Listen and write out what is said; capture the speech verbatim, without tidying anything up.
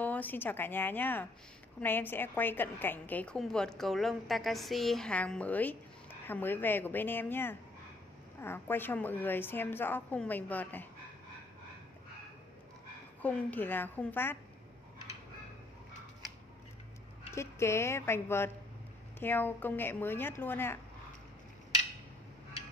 Xin chào cả nhà nhá. Hôm nay em sẽ quay cận cảnh cái khung vợt cầu lông Takashi hàng mới, hàng mới về của bên em nhá. À, quay cho mọi người xem rõ khung vành vợt này. Khung thì là khung vát. Thiết kế vành vợt theo công nghệ mới nhất luôn ạ.